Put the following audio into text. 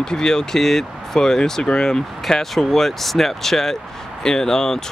PVL Kid for Instagram, Cash for What, Snapchat, and